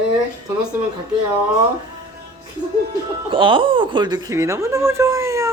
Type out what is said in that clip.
돈 없으면 갈게요. 어우, 골드키위 너무너무 좋아해요.